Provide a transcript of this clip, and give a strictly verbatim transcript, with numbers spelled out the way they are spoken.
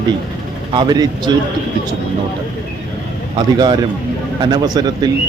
അവരെ ചേർത്ത് പിടിച്ചു മുന്നോട്ട്. അധികാരം അനവസരത്തിൽ.